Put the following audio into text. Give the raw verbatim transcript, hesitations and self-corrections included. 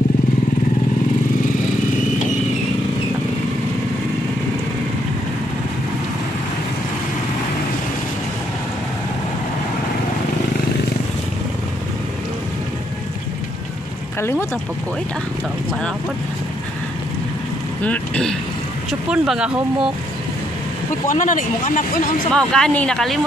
Kalimot na pag ko eh. Ah, manapod. Chupon ba nga humok? Uy, kuan na na imong anak. Uy, naunsa. Mao gani nakalimot.